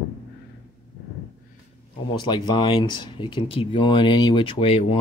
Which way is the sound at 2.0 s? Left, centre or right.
Centre.